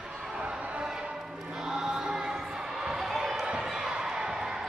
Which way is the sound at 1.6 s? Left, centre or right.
Centre.